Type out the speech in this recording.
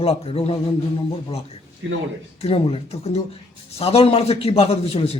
ব্লকে, রঘুনাথগঞ্জ 2 নম্বর ব্লকে তৃণমূলের। তো কিন্তু সাধারণ মানুষের কি বার্তা দিতে চলেছে?